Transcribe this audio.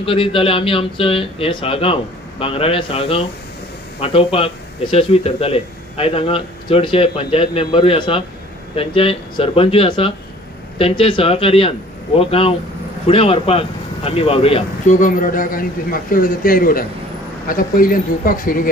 करीत जाल्यार आमी आमचें हें साळगांव, भांगराळें साळगांव वाटोवपाक यशस्वी थरतले. आयज हांगा चडशे पंचायत मेंबरूय आसा, तेंचे सरपंचूय आसा, तेंचे सहकार्यान हो गांव फुडें व्हरपाक आमी वावरुया. चोगम रोडाक आनी मागचे वयता त्याय रोडाक आतां पयल्यान धुवपाक सुरू.